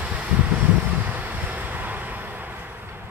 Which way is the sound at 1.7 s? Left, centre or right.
Right.